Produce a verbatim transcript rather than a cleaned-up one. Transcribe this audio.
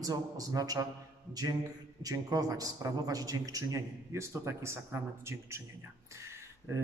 Oznacza dzięk, dziękować, sprawować dziękczynienie. Jest to taki sakrament dziękczynienia.